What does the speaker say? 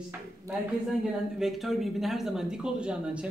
Merkezden gelen vektör birbirine her zaman dik olacağından.